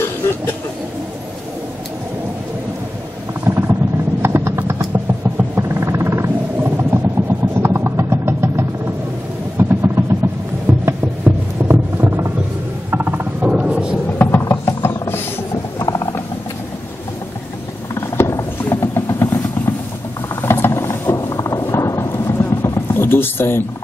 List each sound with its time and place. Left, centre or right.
3.4 s vehicle: right
10.7 s a sound: right
13.4 s thunder: centre
14.1 s music: left
14.7 s mechanisms: left
17.9 s vehicle: left
20.4 s mechanisms: left
21.4 s a sound: left
22.1 s a sound: left